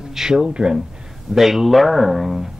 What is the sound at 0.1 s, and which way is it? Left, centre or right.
Speech, centre.